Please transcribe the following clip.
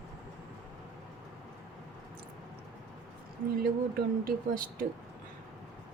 నిలువు 21st.